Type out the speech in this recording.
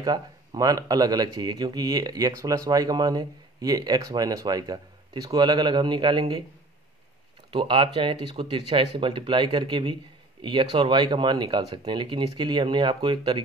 का मान अलग अलग चाहिए, क्योंकि ये x plus Y का मान है, ये x minus Y का, तो इसको अलग अलग हम निकालेंगे। तो आप चाहें तो इसको तिरछा ऐसे मल्टीप्लाई करके भी x और y का मान निकाल सकते हैं, लेकिन इसके लिए हमने आपको एक तरीका।